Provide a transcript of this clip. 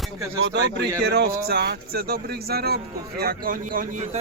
Bo dobry kierowca chce dobrych zarobków. Jak oni to.